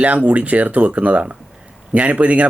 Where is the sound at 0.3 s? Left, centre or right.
Right.